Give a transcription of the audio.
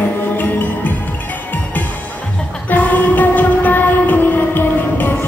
Tay ta trong tay vui hát lên.